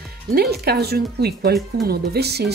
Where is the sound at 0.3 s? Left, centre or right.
Right.